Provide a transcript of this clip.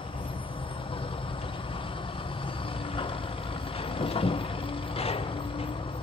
(no speech)